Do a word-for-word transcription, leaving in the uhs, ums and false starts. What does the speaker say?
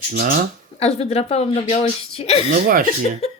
No, Aż wydrapałam na białości. No właśnie.